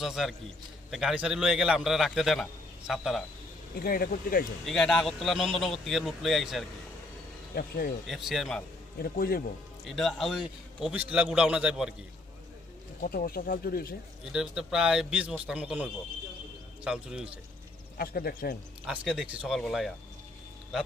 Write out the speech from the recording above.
আছে আর কি। তা গাড়ি সাড়ি লয়ে গেলে আমরা রাখতে দেয় না সাতটারা। এই গাড়িটা করতে গাইছে? এই গাড়িটা আগরতলা নন্দনগর থেকে লুট লয়ে আইছে আর কি। এফসিআই? এফসিআই মাল। এটা কই যাইব? এটা ওই অফিস টিলা গুডাউনা যাইব আর কি। কত বস্তা চাল চুরি হয়েছে? এটার ভিতরে প্রায় 20 বস্তার মতন হইব চাল চুরি হয়েছে। আজকে দেখছেন? আজকে দেখছি সকালবেলায়। রাত।